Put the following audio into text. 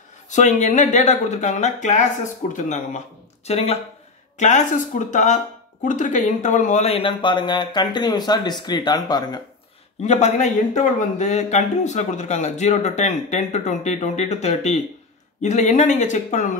So இங்கே என்ன data கொடுத்துருக்காங்கன்னா கிளாஸஸ் கொடுத்துருந்தாங்கம்மா. சரிங்களா? கிளாஸஸ் கொடுத்துருக்க இன்டர்வல் முதல்ல என்னன்னு பாருங்க, கண்டினியூஸாக டிஸ்கிரீட்டான்னு பாருங்க. இங்கே பார்த்தீங்கன்னா இன்டர்வல் வந்து கண்டினியூஸில் கொடுத்துருக்காங்க, 0 to 10, 10 to 20, 20 to 30. இதில் என்ன நீங்கள் செக் பண்ணணும்?